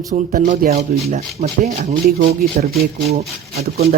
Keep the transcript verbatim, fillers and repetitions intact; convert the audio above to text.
ಅಂತ ಅನ್ನೋದು ಯಾವುದೂ ಇಲ್ಲ. ಮತ್ತು ಅಂಗಡಿಗೆ ಹೋಗಿ ತರಬೇಕು, ಅದಕ್ಕೊಂದು.